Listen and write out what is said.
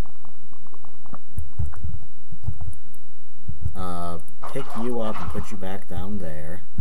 Pick you up and put you back down there.